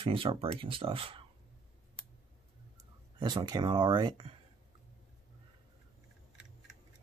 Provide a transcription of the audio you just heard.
When you start breaking stuff. This one came out all right.